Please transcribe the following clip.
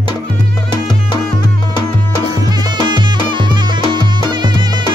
(no speech)